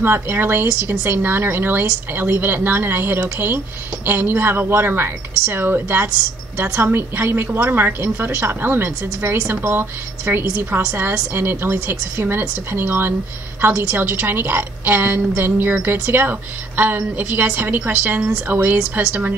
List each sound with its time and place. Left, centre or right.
0.0 s a woman's voice: right